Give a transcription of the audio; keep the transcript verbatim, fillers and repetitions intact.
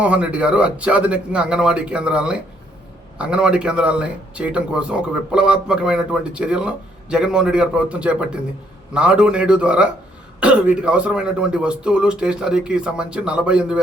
జగన్మోహన్ రెడ్డి గారు అత్యాధునికంగా అంగన్వాడీ కేంద్రాలని అంగన్వాడీ కేంద్రాలని చేయటం కోసం ఒక విప్లవాత్మకమైనటువంటి చర్యలను జగన్మోహన్ రెడ్డి గారి ప్రభుత్వం చేపట్టింది. నాడు నేడు ద్వారా వీటికి అవసరమైనటువంటి వస్తువులు, స్టేషనరీకి సంబంధించి నలభై ఎనిమిది.